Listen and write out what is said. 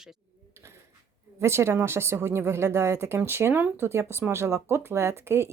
Вечеря наша сьогодні виглядає таким чином. Тут я посмажила котлетки.